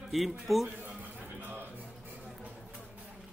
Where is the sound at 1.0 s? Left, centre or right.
Right.